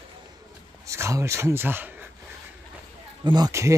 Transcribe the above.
가을 천사 음악회.